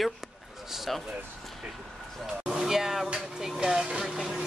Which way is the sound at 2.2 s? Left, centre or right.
Centre.